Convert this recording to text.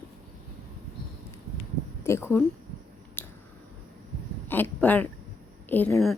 দেখুন, একবার এই রান্নাটা।